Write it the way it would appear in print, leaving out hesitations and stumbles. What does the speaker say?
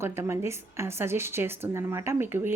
కొంతమంది సజెస్ట్ చేస్తుందన్నమాట. మీకు.